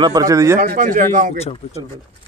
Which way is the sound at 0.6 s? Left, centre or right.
Right.